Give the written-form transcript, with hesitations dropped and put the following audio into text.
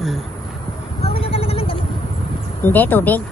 Mahulugan mo naman damo. Hindi, tubig.